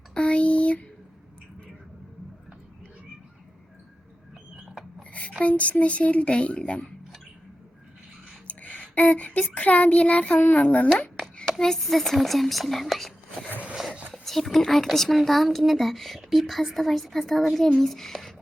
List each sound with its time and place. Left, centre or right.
0.1 s speech: left
4.5 s a sound: centre
5.4 s speech: left
8.4 s a sound: left
9.6 s speech: left
11.6 s speech: centre